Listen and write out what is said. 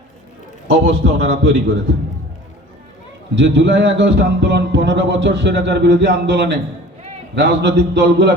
অবস্থা ওনারা তৈরি করেছেন। যে জুলাই আগস্ট আন্দোলন, 15 বছর স্বৈরাচার বিরোধী আন্দোলনে রাজনৈতিক দলগুলো।